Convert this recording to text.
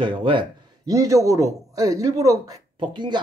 왜? 인위적으로, 일부러 벗긴 게.